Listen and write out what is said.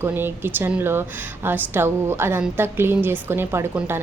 కిచెన్లో స్టవ్ అదంతా క్లీన్ చేసుకుని పడుకుంటాను.